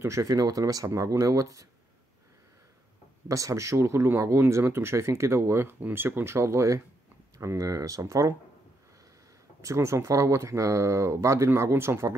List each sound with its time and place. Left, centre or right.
0.0 s speech: right
0.3 s speech: right
0.9 s speech: right
3.3 s speech: right
7.3 s speech: right
9.6 s speech: right